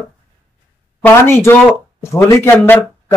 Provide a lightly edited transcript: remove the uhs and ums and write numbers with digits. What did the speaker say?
पानी जो होली के अंदर।